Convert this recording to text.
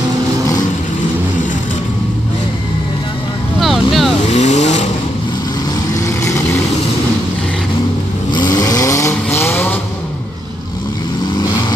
Oh no.